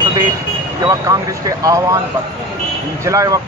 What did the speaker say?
प्रदेश युवक कांग्रेस के आह्वान पर जिला युवक।